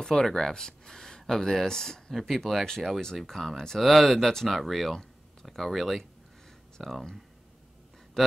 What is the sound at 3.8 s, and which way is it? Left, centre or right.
Speech, centre.